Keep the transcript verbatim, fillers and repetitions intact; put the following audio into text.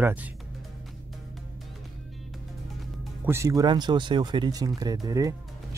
Cu siguranță o să-i oferiți încredere.